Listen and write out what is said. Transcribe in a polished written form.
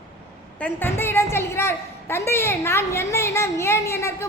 தன் தந்தையிடம் செல்கிறார். தந்தையே, நான் என்ன இனம், ஏன் எனக்கு